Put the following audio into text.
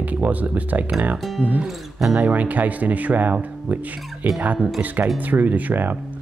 It was that was taken out, and they were encased in a shroud, which it hadn't escaped through the shroud.